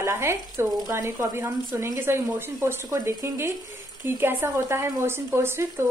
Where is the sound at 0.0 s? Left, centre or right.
Right.